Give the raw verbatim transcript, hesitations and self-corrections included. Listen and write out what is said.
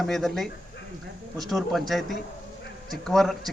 ಸಮಯದಲ್ಲಿ ಮುಷ್ಟೂರು ಪಂಚಾಯಿತಿ ಚಿಕ್ಕವರ್.